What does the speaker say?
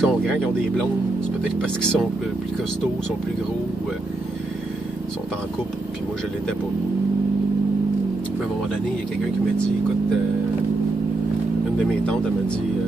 Sont grands, qui ont des blondes, c'est peut-être parce qu'ils sont plus costauds, sont plus gros, ou sont en couple, puis moi je l'étais pas. Mais à un moment donné, il y a quelqu'un qui m'a dit, écoute, une de mes tantes, elle m'a dit,